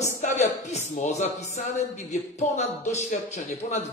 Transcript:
Stawia pismo zapisane w Biblii ponad doświadczenie, ponad